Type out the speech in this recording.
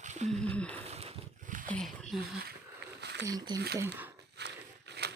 แตงนะคะ แตงแตงแตง